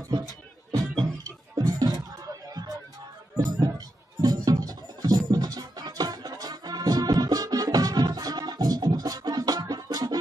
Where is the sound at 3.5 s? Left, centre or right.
Right.